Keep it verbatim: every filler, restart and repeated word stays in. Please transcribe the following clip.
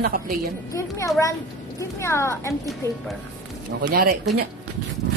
Naka-play yan. Give me a run. Give me a empty paper. O, kunyari, kunya,